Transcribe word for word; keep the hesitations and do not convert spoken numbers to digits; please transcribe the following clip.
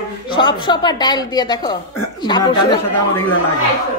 সব সব আর ডাল দিয়ে দেখো। ডালের সাথে আমার এগুলো লাগে।